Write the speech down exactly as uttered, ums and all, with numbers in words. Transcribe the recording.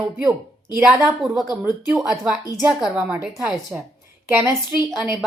ઉપયોગ ઈરાદાપૂર્વક મૃત્યુ અથવા ઈજા કરવા માટે થાય છે. કેમેસ્ટ્રી અને.